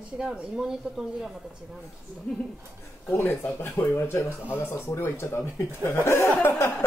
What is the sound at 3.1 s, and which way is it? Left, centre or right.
Speech, left.